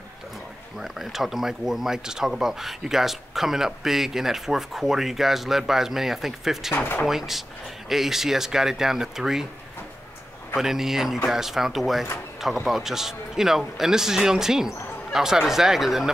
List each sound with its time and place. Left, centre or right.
0.7 s speech: centre
6.7 s speech: left
7.1 s a man's voice: centre
10.5 s a man's voice: centre